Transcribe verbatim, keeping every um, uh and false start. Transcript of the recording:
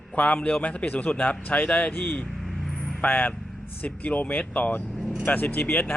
ความเร็ว max speed สูงสุดนะครับ ใช้ได้ที่ แปดสิบ กิโลเมตรต่อ แปดสิบ จี พี เอส นะ